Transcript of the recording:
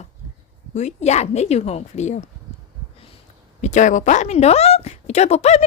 ອຸ້ຍ ຢ້ານເດ້ຢູ່ຫ້ອງຜູ້ດຽວ. ແມ່ຈ້ອຍບໍ່ປະແມ່ນດອກ ແມ່ຈ້ອຍບໍ່ປະແມ່